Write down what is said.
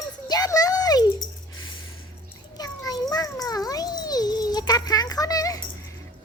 สุดยอดเลย ยังไงบ้างเนาะเฮ้ยอย่ากัดหางเขานะ